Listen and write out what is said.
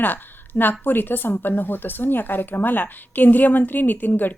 नागपूर इथं संपन्न होत असून या कार्यक्रमाला केंद्रीय मंत्री नितीन गडकरी.